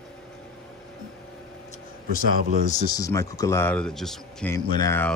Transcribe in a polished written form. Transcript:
Brassavolas, this is my cucullata that just went out.